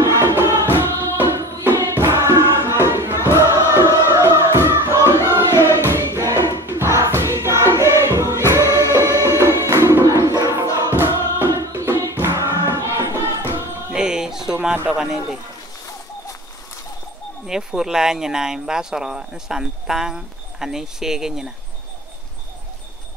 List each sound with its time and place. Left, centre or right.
0.0 s music: right
1.6 s choir: right
3.5 s crowd: right
4.0 s music: right
6.5 s choir: right
8.6 s music: left
9.4 s music: right
10.2 s a sound: right
10.9 s music: right
11.7 s hands: right
12.0 s choir: right
13.9 s a sound: centre
14.9 s speech: centre
17.5 s speech: centre